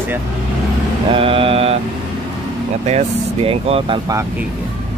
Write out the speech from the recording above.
Ya. Ngetes di engkol tanpa aki.